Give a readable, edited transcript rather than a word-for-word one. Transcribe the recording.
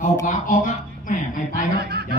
เอาขวาออกอะแม่ไม่ไปครับยัง